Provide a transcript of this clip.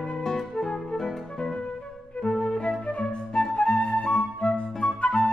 (no speech)